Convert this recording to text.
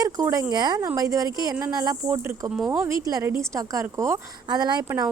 கூடங்க நம்ம இது வரைக்கும் என்னென்னலாம் போட்டிருக்கோமோ வீட்டில் ரெடி ஸ்டாக்காக இருக்கோ அதெல்லாம் இப்போ நான்.